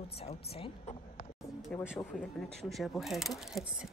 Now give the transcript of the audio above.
99. ايوا شوفوا يا البنات شنو جابوا هادو، هاد.